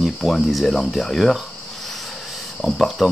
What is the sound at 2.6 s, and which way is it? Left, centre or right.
Speech, centre.